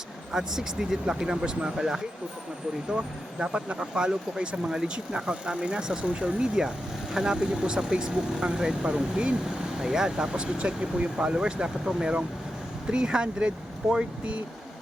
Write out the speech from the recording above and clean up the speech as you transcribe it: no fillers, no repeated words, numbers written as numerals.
At 6-digit lucky numbers, mga kalaki, tutok na po rito. Dapat naka-follow po kayo sa mga legit na account namin na sa social media. Hanapin niyo po sa Facebook ang Red Parunquin. Ayan, tapos i-check niyo po yung followers. Dapat po merong 340.